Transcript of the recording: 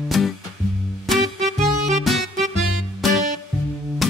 (no speech)